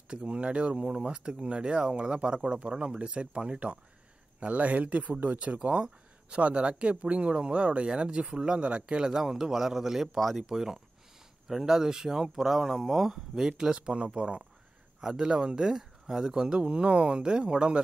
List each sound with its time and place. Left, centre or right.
0.1 s speech: right
9.0 s speech: centre
13.7 s speech: right
15.0 s speech: right
16.6 s speech: right
17.2 s speech: right